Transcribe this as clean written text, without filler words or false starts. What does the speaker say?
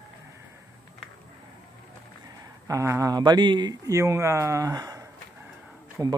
Bali yung kumbaga